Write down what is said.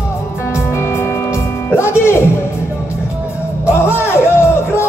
Lagi. Oh, ayo.